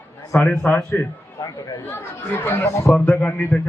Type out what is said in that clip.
650 स्पर्धकांनी त्याच्या.